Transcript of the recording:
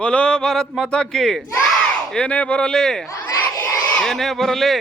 ಬೋಲೋ ಭಾರತ್ ಮಾತಾ ಕಿ. ಏನೇ ಬರಲಿ, ಏನೇ ಬರಲಿ.